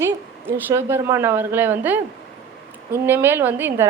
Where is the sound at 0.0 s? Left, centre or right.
Centre.